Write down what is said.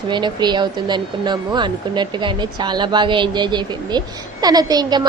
కొంచెమైనా ఫ్రీ అవుతుంది అనుకున్నాము. అనుకున్నట్టుగానే చాలా బాగా ఎంజాయ్ చేసింది. తనతో ఇంకా.